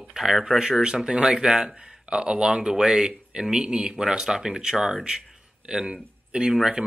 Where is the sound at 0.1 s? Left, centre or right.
Centre.